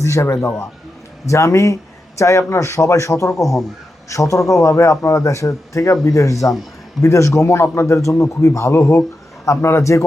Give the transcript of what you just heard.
হিসাবে দেওয়া, যে আমি চাই আপনারা সবাই সতর্ক হন, সতর্কভাবে আপনারা দেশের থেকে বিদেশ যান। বিদেশ গমন আপনাদের জন্য খুবই ভালো হোক। আপনারা যে।